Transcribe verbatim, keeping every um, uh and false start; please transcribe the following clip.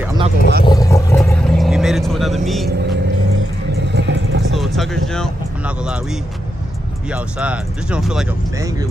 I'm not gonna lie. We made it to another meet. This little Tucker's jump. I'm not gonna lie, we we outside. This jump feel like a banger.